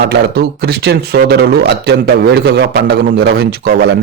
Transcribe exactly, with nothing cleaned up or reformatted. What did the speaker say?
మాట్లాడుతూ క్రిస్టియన్ సోదరులు అత్యంత వేడుకగా పండుగను నిర్వహించుకోవాలని.